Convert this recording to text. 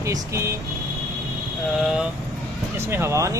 कि इसमें हवा नहीं।